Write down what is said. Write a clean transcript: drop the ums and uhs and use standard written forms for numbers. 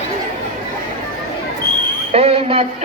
এই মাত্র।